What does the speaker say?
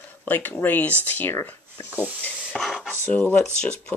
like raised here. Pretty cool. So let's just put